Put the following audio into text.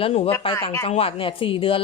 แล้วหนูแบบไปต่างจังหวัดเนี่ย4 เดือน